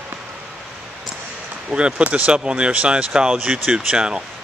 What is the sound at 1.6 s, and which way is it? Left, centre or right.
Speech, right.